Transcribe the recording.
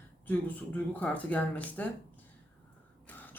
Duygu kartı gelmesi de.